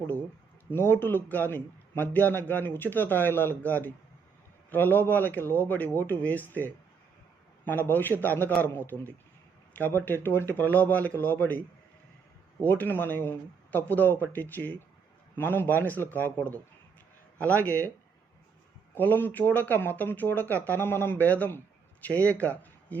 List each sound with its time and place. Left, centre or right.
0.7 s speech: left
12.6 s speech: left
17.4 s speech: centre
18.9 s speech: left